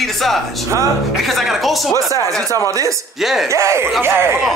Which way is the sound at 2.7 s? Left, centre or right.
Right.